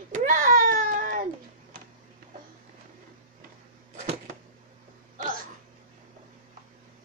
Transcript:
Run! Ugh.